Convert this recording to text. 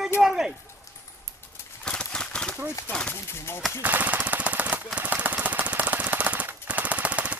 Дергай! Петрович там, молчи.